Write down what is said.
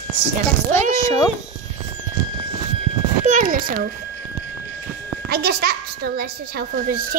That's for the show. He has less health. I guess that's the lessest health of his team.